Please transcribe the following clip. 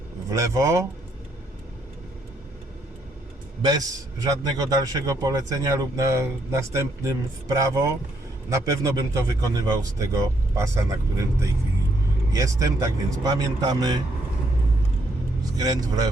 W lewo, bez żadnego dalszego polecenia lub na następnym w prawo. Na pewno bym to wykonywał z tego pasa, na którym w tej chwili jestem. Tak więc pamiętamy, skręt w lewo.